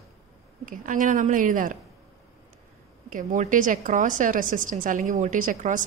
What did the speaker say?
Okay, അങ്ങനെ നമ്മൾ എഴുതാറ്. Okay, voltage across resistance അല്ലെങ്കിൽ വോൾട്ടേജ് അക്രോസ്.